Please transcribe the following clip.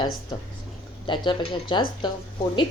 जास्त, त्याच्यापेक्षा जास्त फोडणी.